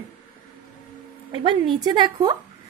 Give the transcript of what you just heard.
এবার নিচে দেখো।